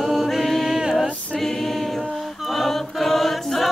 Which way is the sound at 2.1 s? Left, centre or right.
Centre.